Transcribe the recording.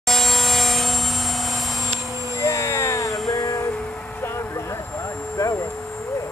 Yeah, man. John That was quick.